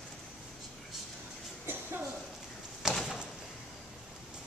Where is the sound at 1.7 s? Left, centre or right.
Right.